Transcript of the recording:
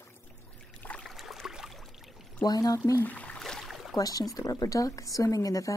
Why not me? Questions the rubber duck swimming in the